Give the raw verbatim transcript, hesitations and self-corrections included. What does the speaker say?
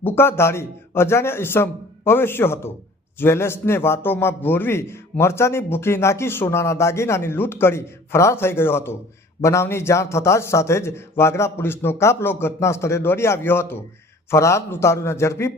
બુકાધારી અજાણ્યા ઈસમ પ્રવેશ્યો હતો. જ્વેલર્સને વાતોમાં ભોળવી મરચાની ભૂકી નાખી સોનાના દાગીનાની લૂંટ કરી ફરાર થઈ ગયો હતો. બનાવની જાણ થતાં જ સાથે જ વાગરા પોલીસનો કાફલો ઘટના સ્થળે દોડી આવ્યો હતો. ફરાર લૂંટારૂને ઝડપી.